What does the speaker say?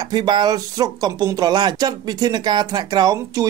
ភិបាលស្រុកកំពង់ត្រឡាចចាត់វិធានការថ្នាក់ក្រោមជួយ។